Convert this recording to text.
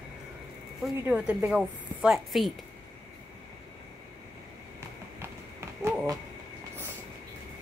What are you doing with them big old flat feet? Ooh.